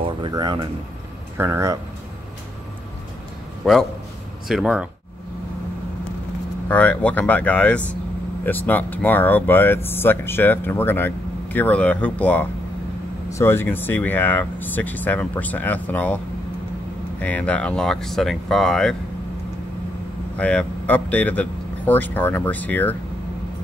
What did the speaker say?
All over the ground and turn her up. Well, see you tomorrow. All right, welcome back, guys. It's not tomorrow, but it's second shift, and we're gonna give her the hoopla. So as you can see, we have 67% ethanol, and that unlocks setting 5. I have updated the horsepower numbers here.